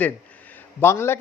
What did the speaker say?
বাংলাকে।